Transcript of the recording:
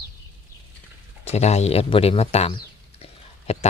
เสียดายแอดบ่ได้มาตาม แอดต